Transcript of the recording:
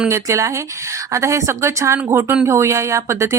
घेतलेलं आहे. आता हे सगळं छान घोटून घेऊया या पद्धतीने.